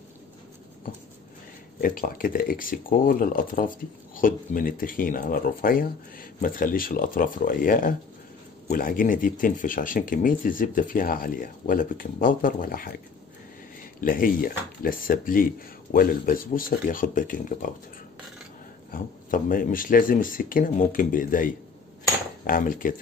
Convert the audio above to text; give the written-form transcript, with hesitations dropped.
اطلع كده اكسي كل الأطراف دي، خد من التخين على الرفيع، ما تخليش الأطراف رقيقة. والعجينة دي بتنفش عشان كمية الزبدة فيها عالية، ولا baking powder ولا حاجة، لا هي لا السابليه ولا البسبوسة بياخد baking powder اهو. طب مش لازم السكينة، ممكن بايديا اعمل كده.